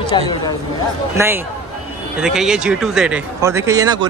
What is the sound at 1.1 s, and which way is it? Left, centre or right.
Speech, centre.